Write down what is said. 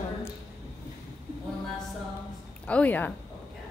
One of my songs. Oh, yeah. Okay.